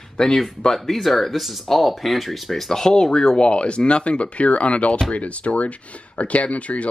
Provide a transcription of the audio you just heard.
This is all pantry space. The whole rear wall is nothing but pure unadulterated storage. Our cabinetry is